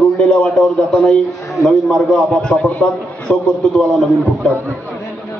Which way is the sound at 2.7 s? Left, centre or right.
Left.